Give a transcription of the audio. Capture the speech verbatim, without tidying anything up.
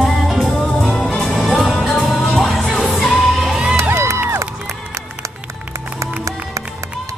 No, no, what you say?